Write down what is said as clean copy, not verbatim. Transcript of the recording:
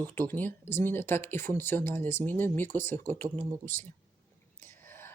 Структурні зміни, так і функціональні зміни в мікроциркуляторному руслі.